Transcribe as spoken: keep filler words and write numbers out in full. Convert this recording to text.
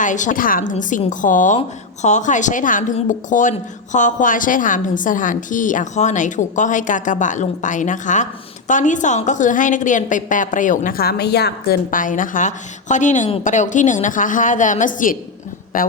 ใช้ถามถึงสิ่งของ ขอไข่ใช้ถามถึงบุคคล คอควายใช้ถามถึงสถานที่อ่ะข้อไหนถูกก็ให้กากบะลงไปนะคะ ตอนที่ สอง ก็คือให้นักเรียนไปแปลประโยคนะคะ ไม่ยากเกินไปนะคะ ข้อที่ หนึ่ง ประโยคที่ หนึ่ง นะคะฮาดามัสยิดแปล